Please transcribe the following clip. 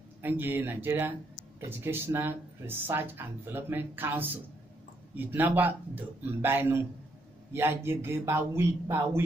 Nge Nigerian Educational Research and Development Council yi dna ɓwa do nɓai nu, ya ɗye ge ɓa wuyi.